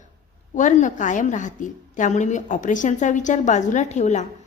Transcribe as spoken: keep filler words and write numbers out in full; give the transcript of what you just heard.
वर्ण कायम राहतील. त्यामुळे मी ऑपरेशनचा विचार बाजूला ठेवला.